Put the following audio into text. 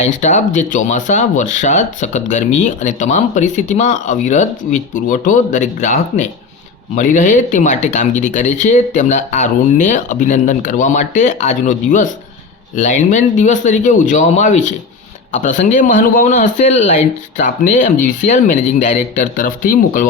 Line staff જે ચોમાસા, વરસાદ, સખત ગરમી અને તમામ પરિસ્થિતિમાં અવિરત વીજ પુરવઠો દરેક ગ્રાહકને મળી રહે તે માટે કામગીરી કરે છે, તેમના આ ઋણને અભિનંદન કરવા માટે આજનો દિવસ લાઇનમેન દિવસ તરીકે ઉજવવામાં આવે છે. આ પ્રસંગે મહાનુભાવોના હસ્તે લાઇન સ્ટાફને MGVCL managing director તરફથી મોકલવામાં.